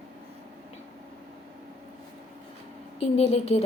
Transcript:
ഇന്ത്യയിലേക്ക്.